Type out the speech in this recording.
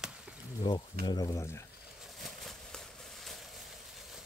Yok, nerede bulacak?